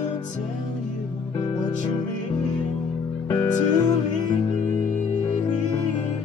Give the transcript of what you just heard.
Tell you what you mean to me.